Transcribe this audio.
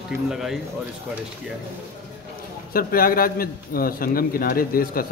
Team लगाई और इसको अरेस्ट किया है। सर, प्रयागराज में संगम किनारे देश का।